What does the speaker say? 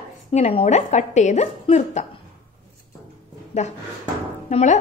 ഇങ്ങനെ അങ്ങോട്ട് കട്ട് ചെയ്ത് നിർത്താം. ഇതാ നമ്മൾ